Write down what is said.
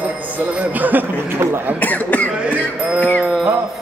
الزلمة بطلع.